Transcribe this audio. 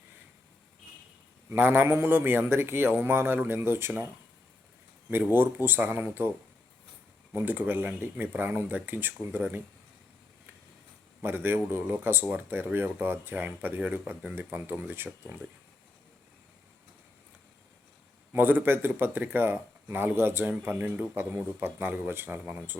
నా నామములో మీ అందరికీ అవమానాలు నిందొచ్చినా మీరు ఓర్పు సహనముతో ముందుకు వెళ్ళండి, మీ ప్రాణం దక్కించుకుందరని మరి దేవుడు లూకా సువార్త 21వ అధ్యాయం 17, 18, 19 చెప్తుంది. మొదటి పేతురు పత్రిక 4వ అధ్యాయం 12, 13, 14 వచనాలు మనం చూస్తాం.